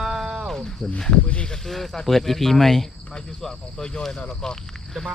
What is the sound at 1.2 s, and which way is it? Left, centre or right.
Speech, left.